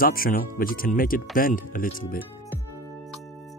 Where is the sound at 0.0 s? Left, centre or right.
Left.